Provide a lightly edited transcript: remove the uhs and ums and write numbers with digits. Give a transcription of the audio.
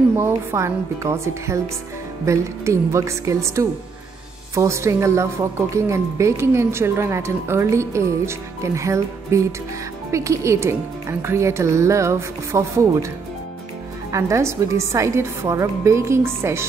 More fun because it helps build teamwork skills too. Fostering a love for cooking and baking in children at an early age can help beat picky eating and create a love for food. And thus we decided for a baking session.